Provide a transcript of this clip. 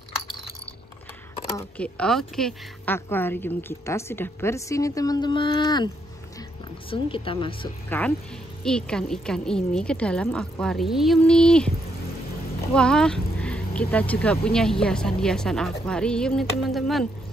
Oke, akuarium kita sudah bersih nih teman-teman. Langsung kita masukkan ikan-ikan ini ke dalam akuarium nih. Wah, kita juga punya hiasan-hiasan akuarium nih teman-teman.